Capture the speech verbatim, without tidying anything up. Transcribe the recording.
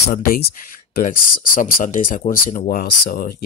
Sundays, but like some Sundays, like once in a while. So.